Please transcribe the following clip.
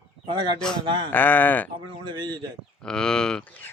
பணம் கட்ட வேண்டாம் அப்படின்னு கொண்டு வீசிட்டார். ம்.